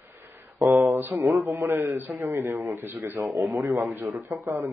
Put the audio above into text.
오늘 본문의 성경의 내용을 계속해서 오므리 왕조를 평가하는.